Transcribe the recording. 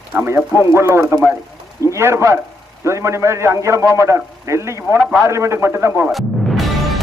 நம்ம எப்போ உங்கள ஒருத்த மாதிரி இங்கேயே இருப்பார். ஜோதிமணி மாதிரி அங்கேயும் போக மாட்டார். டெல்லிக்கு போனா பார்லிமெண்ட்டுக்கு மட்டும்தான் போவார்.